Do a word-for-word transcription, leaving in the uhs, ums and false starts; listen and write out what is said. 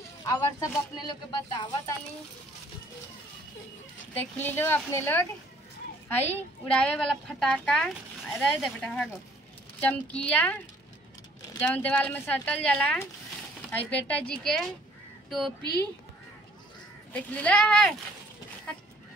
और सब अपने लोग के बतावा तानी। देख ली लो अपने लोग, हई उड़ावे वाला फटाका रह दे बेटा, भागो। चमकिया जौन दीवार में सटल जाला। हई बेटा जी के टोपी देख ली है।